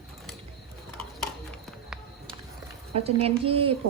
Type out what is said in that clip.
เราจะเน้นที่ผ